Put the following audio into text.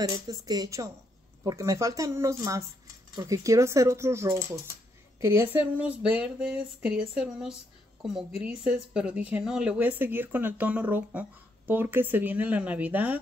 Aretes que he hecho, porque me faltan unos más, porque quiero hacer otros rojos. Quería hacer unos verdes, quería hacer unos como grises, pero dije no, le voy a seguir con el tono rojo porque se viene la Navidad.